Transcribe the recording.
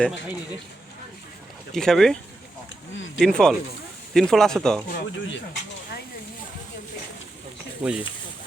কি খাবি? তিন ফল, তিন ফল আছে তো বুঝি।